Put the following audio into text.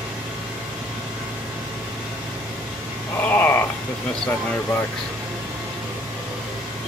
Ah, just missed that $100.